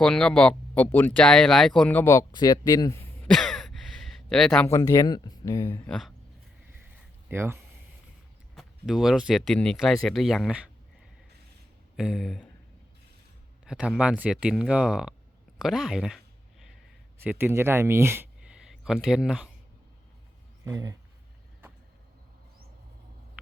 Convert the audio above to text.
คนก็บอกอบอุ่นใจหลายคนก็บอกเสียติน จะได้ทำคอนเทนต์เอออ่ะ เดี๋ยว ดูว่ารถเสียตินนี่ใกล้เสร็จหรือยังนะ เออ ถ้าทำบ้านเสียตินก็ได้นะ เสียตินจะได้มี คอนเทนต์เนาะ เออ